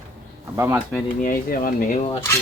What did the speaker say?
আব্বা মাছ মেরে নিয়ে আইছে, আমার মেয়েও আসছে।